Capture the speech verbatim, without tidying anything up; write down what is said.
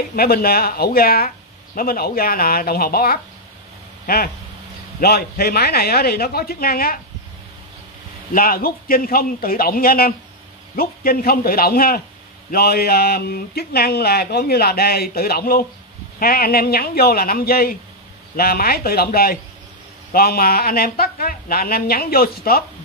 Máy bên ổ ga, máy bên ổ ga là đồng hồ báo áp ha. Rồi thì máy này á, thì nó có chức năng á là rút chân không tự động nha anh em, rút chân không tự động ha. Rồi à, chức năng là coi như là đề tự động luôn ha, anh em nhấn vô là năm giây là máy tự động đề, còn mà anh em tắt á, là anh em nhấn vô stop.